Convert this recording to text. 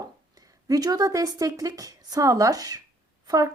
Vücuda desteklik sağlar. Farklı.